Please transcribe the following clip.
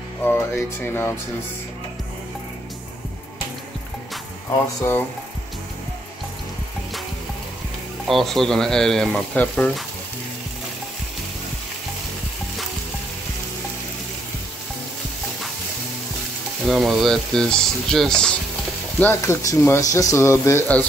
All 18 ounces. Also going to add in my pepper. And I'm going to let this just not cook too much, just a little bit. I just